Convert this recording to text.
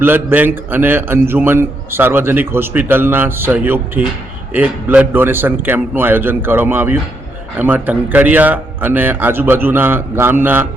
Blood bank અને અંજુમન સાર્વજનિક હોસ્પિટલના સહયોગથી એક બ્લડ ડોનેશન કેમ્પનું આયોજન કરવામાં આવ્યું. એમાં ટંકારિયા અને આજુબાજુના ગામના.